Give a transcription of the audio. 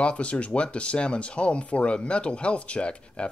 Officers went to Salmon's home for a mental health check.